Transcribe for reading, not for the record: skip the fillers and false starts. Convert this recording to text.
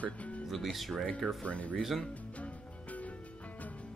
Release your anchor for any reason.